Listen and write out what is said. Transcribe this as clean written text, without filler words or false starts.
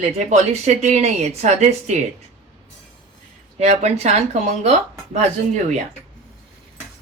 हे पॉलिशचे तीळ नाही आहेत, साधेच तीळ आहेत. हे आपण छान खमंग भाजून घेऊया.